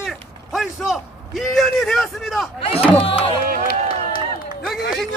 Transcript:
벌써 1년이 되었습니다. 여기 계신